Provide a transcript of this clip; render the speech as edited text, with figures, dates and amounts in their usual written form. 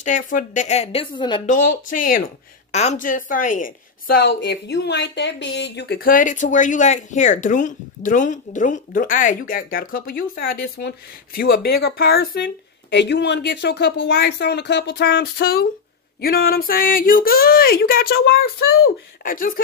That for that. This is an adult channel. I'm just saying. So if you ain't that big, you could cut it to where you like, here, droom, droom, droom, droom. Hey, you got a couple use out of this one. If you a bigger person and you want to get your couple wipes on a couple times too, you know what I'm saying? You good. You got your wipes too. I just